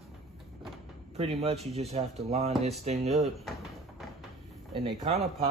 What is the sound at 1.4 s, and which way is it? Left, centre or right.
A man's voice, centre.